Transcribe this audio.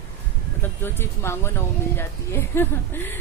मतलब जो चीज़ मांगो ना वो मिल जाती है।